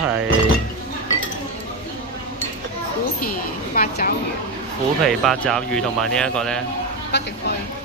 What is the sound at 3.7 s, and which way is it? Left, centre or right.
Speech, left.